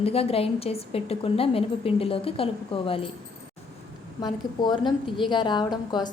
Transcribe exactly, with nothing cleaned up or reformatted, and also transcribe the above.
ముందుగా గ్రైండ్ చేసి పెట్టుకున్న మినపపిండిలోకి కలుపుకోవాలి. మనకి పూర్ణం తియ్యగా రావడం కోసం.